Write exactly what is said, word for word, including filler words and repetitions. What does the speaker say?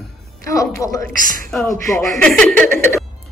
Oh, bollocks. Oh, bollocks.